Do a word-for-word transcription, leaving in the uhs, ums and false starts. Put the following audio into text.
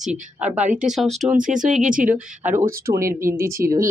আর বাড়িতে সব স্টোন শেষ হয়ে গেছিলো, আর ও স্টোনের বিন্দি ছিল।